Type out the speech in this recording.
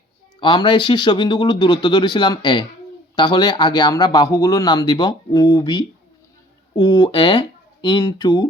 আমরা এই শীর্ষবিন্দুগুলোর দূরত্ব ধরেছিলাম এ, তাহলে আগে আমরা বাহুগুলোর নাম দিব OB, OA into।